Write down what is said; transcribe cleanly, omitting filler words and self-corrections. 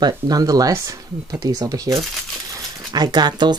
But nonetheless, let me put these over here. I got those.